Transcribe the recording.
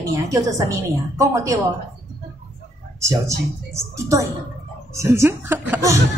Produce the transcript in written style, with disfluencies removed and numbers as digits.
名叫做啥物名？讲予对哦。小七。对。小七。